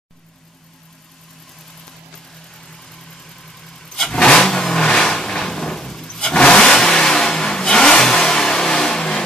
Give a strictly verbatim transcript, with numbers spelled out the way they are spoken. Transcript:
(no speech)